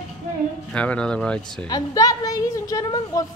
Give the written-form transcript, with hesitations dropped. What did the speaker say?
Have another ride soon. And that, ladies and gentlemen, was